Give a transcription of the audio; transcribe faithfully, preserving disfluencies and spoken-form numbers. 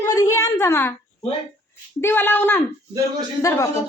मध्ये ही आण जा ना. होय. दिवा लावून आण. दरवर्षी. धर बापू.